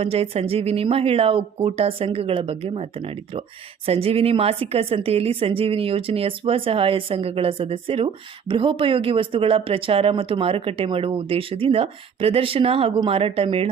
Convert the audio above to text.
ಪಂಚಾಯತ್ ಸಂಜೀವಿನಿ ಮಹಿಳಾ ಒಕ್ಕೂಟ ಸಂಘಗಳ ಬಗ್ಗೆ ಮಾತನಾಡಿದರು. ಸಂಜೀವಿನಿ ಮಾಸಿಕ ಸಂತೆಯಲ್ಲಿ ಸಂಜೀವಿನಿ ಯೋಜನೆಯ ಸ್ವಸಹಾಯ ಸಂಘಗಳ ಸದಸ್ಯರು ಗೃಹೋಪಯೋಗಿ ವಸ್ತುಗಳ ಪ್ರಚಾರ ಮತ್ತು ಮಾರುಕಟ್ಟೆ ಮಾಡುವ ಉದ್ದೇಶದಿಂದ ಪ್ರದರ್ಶನ ಹಾಗೂ ಮಾರಾಟ ಮೇಳ.